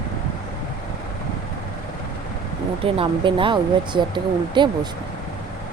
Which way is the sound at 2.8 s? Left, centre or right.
Right.